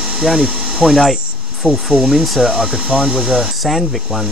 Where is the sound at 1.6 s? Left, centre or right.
Centre.